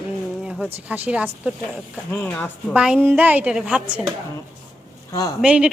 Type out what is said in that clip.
হচ্ছে খাসির আস্তটা বাইন্দা এটারে ভাজছেন, হ্যাঁ। ম্যারিনেট।